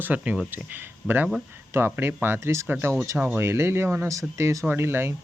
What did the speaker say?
64ની વચ્ચે, બરાબર? તો આપણે 35 કરતાં ઓછા હોય એ લઈ લેવાના 27વાળી લાઈન.